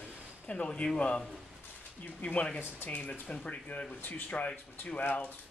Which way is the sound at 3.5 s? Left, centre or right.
Left.